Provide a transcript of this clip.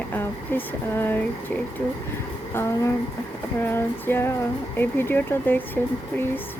Please একটু আপনারা যারা এই ভিডিওটা দেখছেন, প্লিজ।